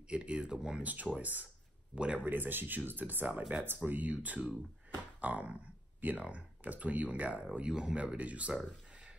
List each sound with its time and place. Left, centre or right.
0.1 s speech: right